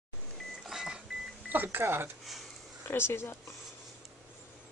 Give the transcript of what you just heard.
Oh God. Chrissy's up.